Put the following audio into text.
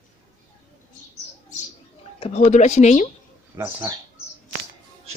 طب هو دلوقتي نايم؟ لا صح.